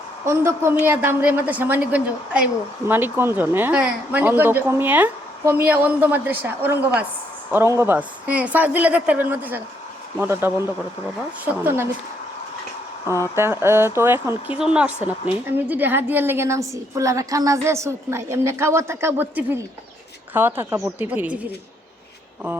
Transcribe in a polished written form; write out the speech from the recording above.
অন্ধ কমিয়া দামরে মাদ্রাসা মানিকগঞ্জ আইব। মানিকগঞ্জ নে? হ্যাঁ, মানিকগঞ্জ। অন্ধ কমিয়া। কমিয়া অন্ধ মাদ্রাসা ঔরঙ্গাবাদ। ঔরঙ্গাবাদ। হ্যাঁ, সার্চ দিলে দেখতে পারবেন মাদ্রাসা। মোটরটা বন্ধ করে তো বাবা। সত্য না মিথ্যা? ও, তো এখন কি জন্য আসছেন আপনি? আমি দুইটা হাদিয়ার লেগে নামছি। পোলারা খানা যে সুখ নাই, এমনি খাওয়া থাকা ভর্তি ফিরি। খাওয়া থাকা ভর্তি ফিরি। ভর্তি ফিরি। ও।